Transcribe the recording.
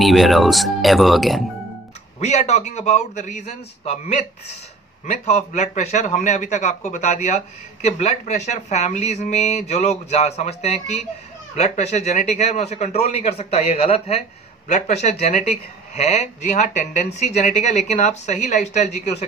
Anywhere else ever again. We are talking about the reasons, the myth of blood pressure. हमने अभी तक आपको बता दिया कि blood pressure families में जो लोग समझते हैं कि blood pressure genetic है, मैं उसे कंट्रोल नहीं कर सकता, ये गलत है। Blood pressure genetic है, जी हाँ, टेंडेंसी जेनेटिक है, लेकिन आप सही लाइफस्टाइल जी के उसे